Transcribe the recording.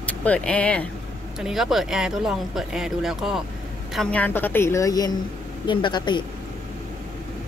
เปิดแอร์ตอนนี้ก็เปิดแอร์ทดลองเปิดแอร์ดูแล้วก็ทำงานปกติเลยเย็นเย็นปกติ